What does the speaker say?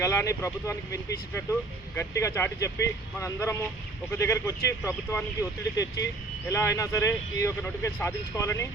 గళాన్ని ప్రభుత్వానికి వినిపించేటట్టు గట్టిగా చాటి చెప్పి మనందరము ఒక దగ్గరికి వచ్చి ప్రభుత్వానికి ఒత్తిడి తెచ్చి ఎలా అయినా సరే ఈ యొక్క నోటిఫికేషన్ సాధించుకోవాలని.